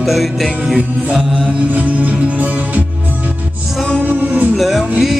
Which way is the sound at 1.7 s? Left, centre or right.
Right.